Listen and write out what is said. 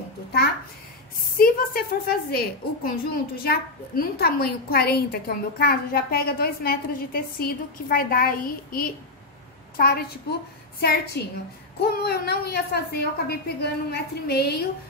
Tá? Se você for fazer o conjunto, já num tamanho 40, que é o meu caso, já pega 2 metros de tecido que vai dar aí e, sabe, tipo, certinho. Como eu não ia fazer, eu acabei pegando 1,5 metro.